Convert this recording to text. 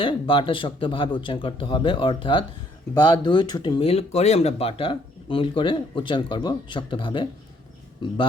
বাটা শক্তভাবে উচ্চারণ করতে হবে, অর্থাৎ বা দুই ঠোঁট মিল করে আমরা বাটা মিল করে উচ্চারণ করব শক্তভাবে। বা।